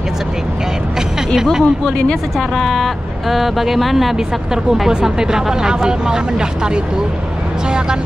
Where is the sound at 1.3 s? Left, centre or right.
Centre.